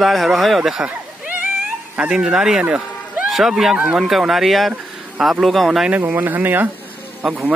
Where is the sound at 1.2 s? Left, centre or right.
Right.